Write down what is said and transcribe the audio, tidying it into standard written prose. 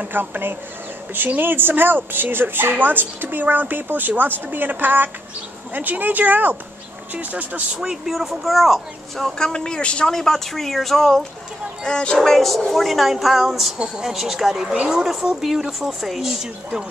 Company. But she needs some help. She wants to be around people. She wants to be in a pack. And she needs your help. She's just a sweet, beautiful girl. So come and meet her. She's only about 3 years old. And she weighs 49 pounds. And she's got a beautiful, beautiful face.